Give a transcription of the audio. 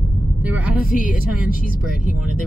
They were out of the Italian cheese bread he wanted. They